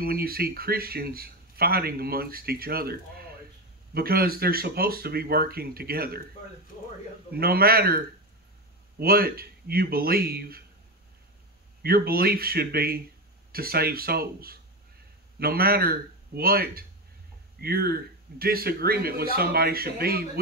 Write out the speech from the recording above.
When you see Christians fighting amongst each other, because they're supposed to be working together. No matter what you believe, your belief should be to save souls. No matter what your disagreement with somebody should be,